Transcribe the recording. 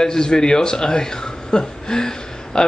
Guys' videos. I'm